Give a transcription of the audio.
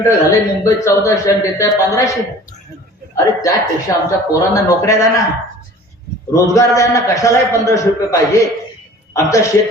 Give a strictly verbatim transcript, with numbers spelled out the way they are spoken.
झाले मुंबईत चौदाशे आणि देताय पंधराशे. अरे, त्यापेक्षा आमच्या पोरांना नोकऱ्या द्या ना, रोजगार द्या ना. कशालाही पंधराशे रुपये पाहिजे? आमचा शेत.